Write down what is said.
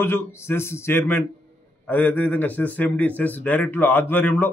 రోజు cess chairman, అదేవిధంగా cess ఎండి, cess డైరెక్టర్ల ఆధ్వర్యంలో.